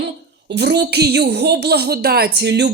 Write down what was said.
В руки Його благодаті,